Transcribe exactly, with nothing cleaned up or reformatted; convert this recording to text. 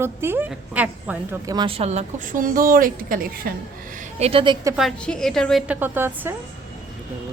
প্রতি এক পয়েন্ট। ওকে, মাশাল্লাহ, খুব সুন্দর একটি কালেকশন এটা দেখতে পাচ্ছি। এটার ওয়েটটা কত আছে?